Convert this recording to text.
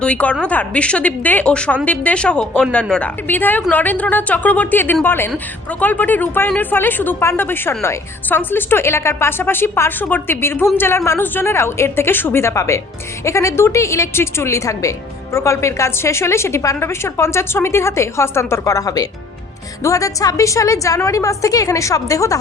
দুই কর্ণধার বিশ্বদীপ দে ও সন্দীপ দে সহ অন্যান্যরা। বিধায়ক নরেন্দ্রনাথ চক্রবর্তী এদিন বলেন, প্রকল্পটি রূপায়ণের ফলে শুধু পাণ্ডবেশ্বর নয়, সংশ্লিষ্ট এলাকার পাশাপাশি পার্শ্ববর্তী বীরভূম জেলার মানুষজনেরাও এর থেকে সুবিধা পাবে। এখানে দুটি ইলেকট্রিক চুল্লি থাকবে। প্রকল্পের কাজ শেষ হলে সেটি পাণ্ডবেশ্বর পঞ্চায়েত সমিতির হাতে হস্তান্তর করা হবে। 2026 সালের জানুয়ারি মাস থেকে এখানে শবদেহ দাহ।